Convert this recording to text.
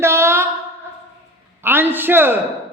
The answer.